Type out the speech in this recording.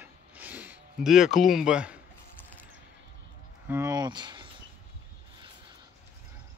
Две клумбы. Вот.